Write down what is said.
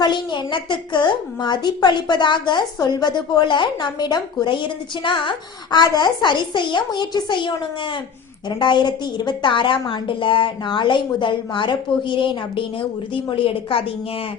எண்ணத்துக்கு மதிப்பளிப்பதாக சொல்வது போல நம்மிடம் குறை இருந்துச்சுன்னா அதை சரி செய்ய முயற்சி செய்யணுங்க. 2026ஆம் ஆண்டுல நாளை முதல் மாறப்போகிறேன் அப்படின்னு உறுதிமொழி எடுக்காதீங்க.